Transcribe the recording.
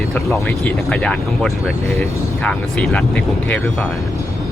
ทดลองให้ขี่จักรยานข้างบนเหมือนในทางสีลัดในกรุงเทพหรือเปล่านะ